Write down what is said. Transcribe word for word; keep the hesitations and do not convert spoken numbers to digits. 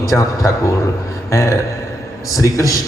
চাঁদ ঠাকুর, হ্যাঁ, শ্রীকৃষ্ণ।